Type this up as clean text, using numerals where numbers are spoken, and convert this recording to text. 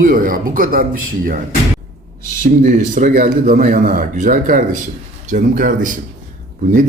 Ya. Bu kadar bir şey yani. Şimdi sıra geldi dana yanağa. Güzel kardeşim, canım kardeşim. Bu nedir?